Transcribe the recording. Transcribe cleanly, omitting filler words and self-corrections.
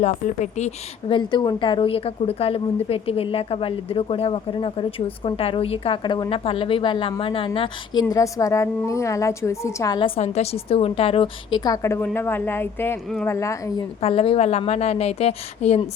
లోపల పెట్టి వెళ్తూ ఉంటారు. ఇక కుడికాలు ముందు పెట్టి వెళ్ళాక వాళ్ళిద్దరూ కూడా ఒకరినొకరు చూసుకుంటారు. ఇక అక్కడ ఉన్న పల్లవి వాళ్ళ అమ్మ నాన్న ఇంద్ర స్వరాన్ని అలా చూసి చాలా సంతోషిస్తూ ఉంటారు. ఇక అక్కడ ఉన్న వాళ్ళ అయితే వాళ్ళ పల్లవి వాళ్ళ అమ్మ నాన్న అయితే.